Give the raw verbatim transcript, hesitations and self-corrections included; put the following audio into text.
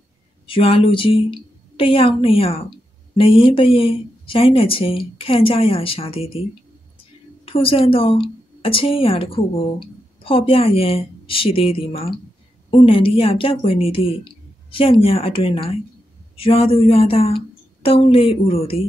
ရွာလူကြီးတယောက်နှစ်ယောက် နရင်ပရင်ရိုက်နှက်ခြင်းခံကြရရှာသေးသည်။ ထူးဆန်းသောအချင်းအရာတစ်ခုကို ဖော်ပြရန်ရှိသေးသည်မှာ ဦးနန္ဒီယပျောက်ကွယ်နေသည့်ရက်များအတွင်း၌ ရွာသူရွာသားသုံးလေးဦးတို့သည်။